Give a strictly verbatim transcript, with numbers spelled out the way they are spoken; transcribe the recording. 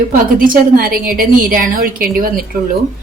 പകുതി ചെറുനാരങ്ങയുടെ നീരാണ് ഒഴിക്കേണ്ടി വന്നിട്ടുള്ളൂ.